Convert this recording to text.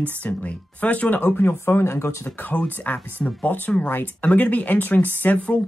Instantly. First, you want to open your phone and go to the Codes app. It's in the bottom right, and we're going to be entering several